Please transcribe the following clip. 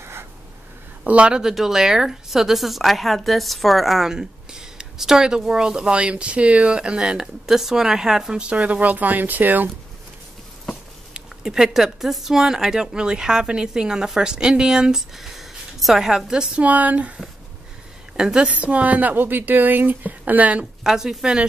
A lot of the D'Aulaire. So this is, I had this for Story of the World Volume 2, and then this one I had from Story of the World Volume 2. I picked up this one. I don't really have anything on the first Indians, so I have this one and this one that we'll be doing. And then as we finish